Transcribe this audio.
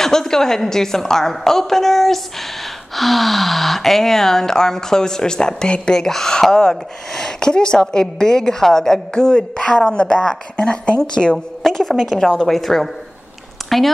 Let's go ahead and do some arm openers and arm closers, that big, big hug. Give yourself a big hug, a good pat on the back, and a thank you. Thank you for making it all the way through. I know.